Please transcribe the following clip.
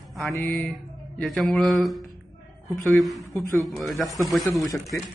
आणि याच्यामुळं खूप जास्त बचत होऊ शकते.